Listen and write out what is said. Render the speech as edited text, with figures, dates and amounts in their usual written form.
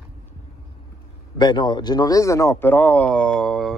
Beh, no, genovese no, però.